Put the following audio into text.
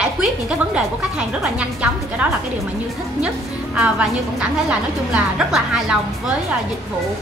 Giải quyết những cái vấn đề của khách hàng rất là nhanh chóng, thì cái đó là cái điều mà Như thích nhất. Và Như cũng cảm thấy là nói chung là rất là hài lòng với dịch vụ.